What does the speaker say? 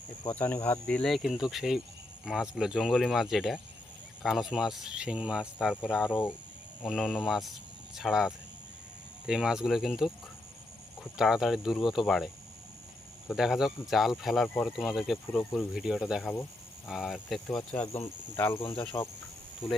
এই পচানি ভাত দিলে কিন্তু সেই মাছগুলো, জঙ্গলি মাছ যেটা কানস মাছ, শিং মাছ, তারপরে আরও অন্য অন্য মাছ ছাড়া আছে, তো এই মাছগুলো কিন্তু খুব তাড়াতাড়ি দুর্গত বাড়ে। তো দেখা যাক, জাল ফেলার পরে তোমাদেরকে পুরোপুরি ভিডিওটা দেখাবো। আর দেখতে পাচ্ছ একদম ডালগঞ্জা সব তুলে।